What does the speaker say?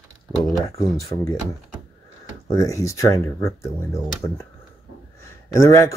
Little raccoons from getting. Look at, he's trying to rip the window open. And the raccoon.